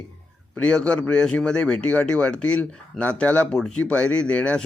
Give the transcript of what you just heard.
प्रियकर प्रेयसीमध्ये भेटीगाठी वाढतील. नात्याला पुढची पायरी देण्यासाठी.